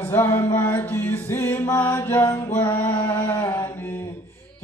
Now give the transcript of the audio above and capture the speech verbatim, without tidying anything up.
Tazama kisima jangwani.